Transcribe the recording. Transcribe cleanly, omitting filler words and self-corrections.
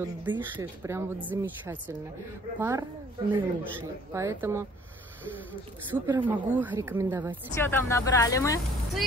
Дышит прям вот замечательно. Пар наилучший. Поэтому супер, могу рекомендовать. Что там набрали мы?